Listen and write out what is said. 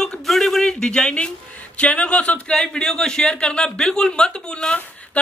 Beautiful designing. Channel को subscribe, video को share करना बिल्कुल मत भूलना।